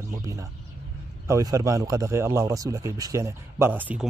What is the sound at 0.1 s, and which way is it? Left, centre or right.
Speech, centre.